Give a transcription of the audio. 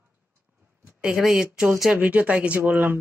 এখানে চলছে ভিডিও, তাই কিছু বললাম।